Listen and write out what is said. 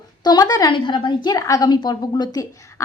তোমাদের রানী ধারাবাহিকের আগামী পর্বগুলোতে।